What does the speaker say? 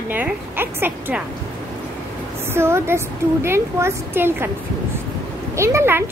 Etc. So the student was still confused. In the lunch